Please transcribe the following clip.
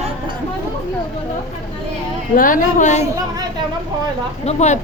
เหรอน้องพลอย ร้องไห้ตามน้องพลอยเหรอ น้องพลอย